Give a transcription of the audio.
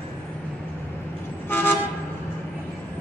(no speech)